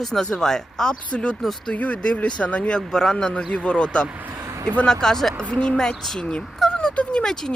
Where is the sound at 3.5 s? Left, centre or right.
Left.